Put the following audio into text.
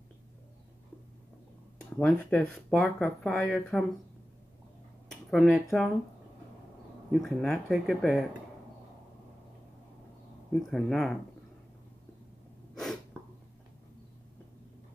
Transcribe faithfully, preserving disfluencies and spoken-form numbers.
Once that spark of fire comes from that tongue, you cannot take it back. You cannot.